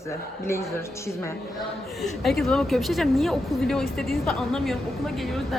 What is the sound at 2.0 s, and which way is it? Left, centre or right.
A woman's voice, centre.